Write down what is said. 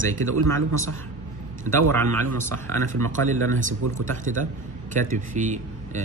زي كده قول معلومة صح، دور على المعلومة الصح. أنا في المقال اللي أنا هسيبه لكم تحت ده كاتب فيه.